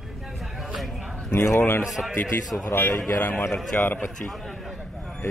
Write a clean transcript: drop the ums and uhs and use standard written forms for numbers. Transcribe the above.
New Holland 3730 super आ गया जी, 11 model, 425।